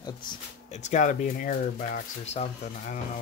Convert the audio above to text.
It's got to be an error box or something. I don't know.